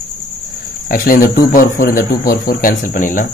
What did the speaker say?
Actually இந்த 2 power 4 இந்த 2 power 4 cancel பண்ணிடலாம்.